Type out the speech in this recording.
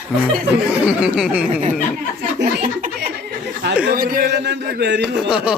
அது இருக்கிறாரு.